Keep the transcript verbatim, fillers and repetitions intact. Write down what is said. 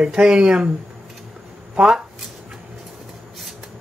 Titanium pot.